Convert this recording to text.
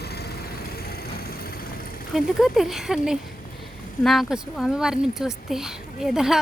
ఎందుకో తెలియదండి, నాకు స్వామివారిని చూస్తే ఏదోలా.